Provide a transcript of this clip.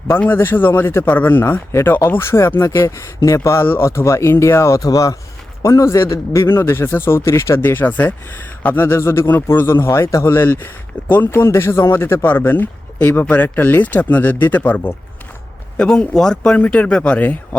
বাংলাদেশে জমা দিতে পারবেন না। এটা অবশ্যই আপনাকে নেপাল অথবা ইন্ডিয়া অথবা অন্য যে বিভিন্ন দেশ আছে, 34টা দেশ আছে, আপনাদের যদি কোনো প্রয়োজন হয় তাহলে কোন কোন দেশে জমা দিতে পারবেন এই ব্যাপারে একটা লিস্ট আপনাদের দিতে পারবো। এবং ওয়ার্ক পারমিটের ব্যাপারে।